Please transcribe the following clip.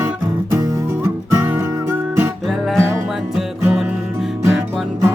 และแล้วมาเจอคนแบบบอลป